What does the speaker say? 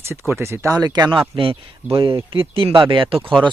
করতেছি, তাহলে কেন আপনি কৃত্রিমভাবে এত খরচ?